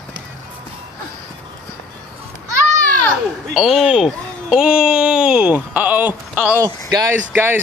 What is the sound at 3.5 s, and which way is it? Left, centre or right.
Speech, centre.